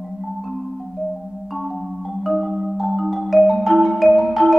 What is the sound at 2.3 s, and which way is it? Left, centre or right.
Marimba, centre.